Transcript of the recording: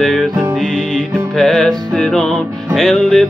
There's a need to pass it on and lift.